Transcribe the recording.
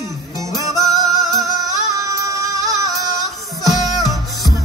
Forever. Sarah.